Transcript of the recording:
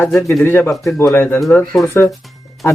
आज जर बिद्रीच्या बाबतीत बोलायचं झालं तर थोडंसं.